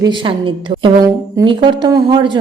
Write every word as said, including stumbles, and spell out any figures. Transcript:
সান্নিধ্য এবং নিকটতম হওয়ার জন্য।